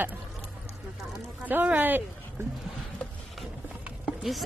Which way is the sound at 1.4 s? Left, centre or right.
Right.